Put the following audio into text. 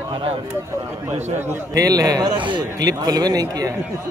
Fail है, clip खोलवे नहीं किया है।